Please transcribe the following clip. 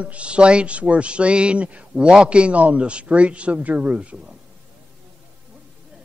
Saints were seen walking on the streets of Jerusalem.